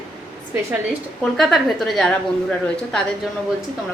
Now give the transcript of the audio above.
Specialist. কলকাতার ভেতরে যারা বন্ধুরা রয়েছে তাদের জন্য বলছি, তোমরা।